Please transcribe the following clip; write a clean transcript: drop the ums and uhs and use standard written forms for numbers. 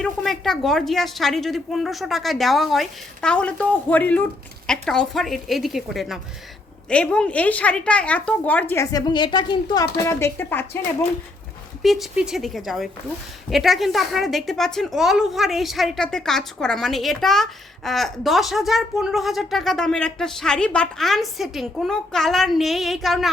এরকম একটা গর্জিয়াস শাড়ি যদি 1500 টাকায় দেওয়া হয় তাহলে তো হরিলুট একটা অফার। এদিকে করে নাও। এবং এই শাড়িটা এত গর্জিয়াস, এবং এটা কিন্তু আপনারা দেখতে পাচ্ছেন, এবং পিছে দিকে যাও একটু, এটা কিন্তু আপনারা দেখতে পাচ্ছেন অল ওভার এই শাড়িটাতে কাজ করা। মানে এটা 10,000 15,000 টাকা দামের একটা শাড়ি, বাট আনসেটিং, কোনো কালার নেই, এই কারণে।